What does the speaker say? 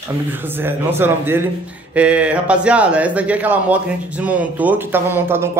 Amigo José, não sei o nome dele. É, rapaziada, essa daqui é aquela moto que a gente desmontou, que tava montada um